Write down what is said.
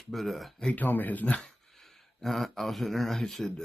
But he told me his name. I was sitting there, and he said,